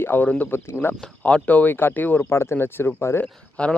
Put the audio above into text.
அவர் வந்து பார்த்திங்கன்னா ஆட்டோவை காட்டி ஒரு படத்தை நடிச்சிருப்பார். அதனால்.